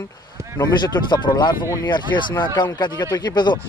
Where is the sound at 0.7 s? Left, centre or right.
Left.